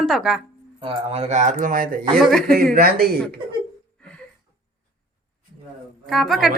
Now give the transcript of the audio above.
म्हणताव का? आम्हाला काय आतलं माहित आहे, हे ब्रँड आहे. कापा.